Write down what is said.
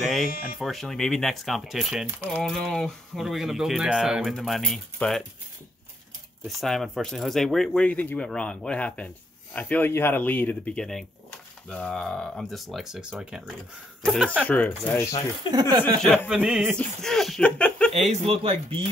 Unfortunately, maybe next competition. Oh no, what are we going to build next time? Win the money, but this time, unfortunately, Jose, where do you think you went wrong? What happened? I feel like you had a lead at the beginning. I'm dyslexic, so I can't read. That is true. That is true. This is Japanese. A's look like B's.